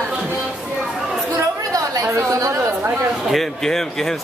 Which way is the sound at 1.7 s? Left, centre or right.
Right.